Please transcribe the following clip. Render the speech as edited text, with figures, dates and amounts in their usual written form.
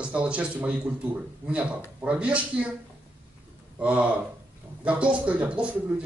Стала частью моей культуры. У меня там пробежки, готовка, я плов люблю.